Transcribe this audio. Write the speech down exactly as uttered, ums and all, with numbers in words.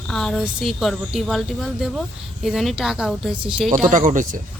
আর হচ্ছে ই করবো, টিবল টিবল দেবো, এই জন্যই টাকা উঠেছি। সেই কত টাকা উঠেছে?